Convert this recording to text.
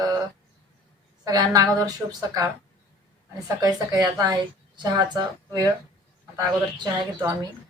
सगळ्यांना अगोदर शुभ सकाळ. आणि सकाळी सकाळी आता आहे चहाचा वेळ. आता अगोदर चहा घेतो आम्ही.